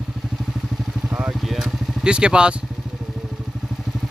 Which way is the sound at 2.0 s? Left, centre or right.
Right.